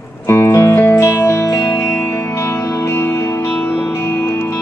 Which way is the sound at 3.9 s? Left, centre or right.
Left.